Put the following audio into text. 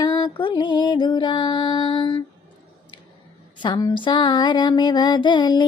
నాకు లేదురా. సంసారమే వదలి.